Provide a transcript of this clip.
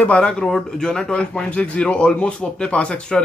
12 करोड़ जो है ना 12.60 ऑलमोस्ट वो अपने पास एक्स्ट्रा।